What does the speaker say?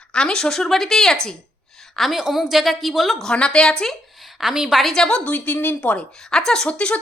আমি শ্বশুরবাড়িতেই আছি, আমি অমুক জায়গা কি বললো ঘনাতে আছি, আমি বাড়ি যাব 2-3 দিন পরে। আচ্ছা সত্যি সত্যি।